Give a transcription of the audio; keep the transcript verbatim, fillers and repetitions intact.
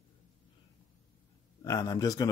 And I'm just gonna